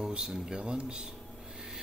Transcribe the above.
And villains.